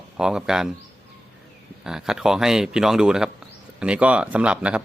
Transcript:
พร้อมกับการ คัดคลองให้พี่น้องดูนะครับ อันนี้ก็สำหรับนะครับ